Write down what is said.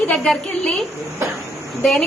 దగ్గరికి వెళ్ళి దేని.